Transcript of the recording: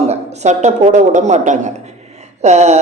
சட்டை போட விட மாட்டாங்க.